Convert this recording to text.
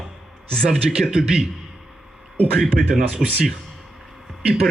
Завдяки тобі укріпити нас усіх і.